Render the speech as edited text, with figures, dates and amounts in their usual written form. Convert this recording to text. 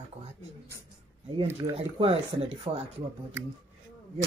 Ako wapi? Na hiyo ndio alikuwa standard 4 akiwa boarding. Hiyo.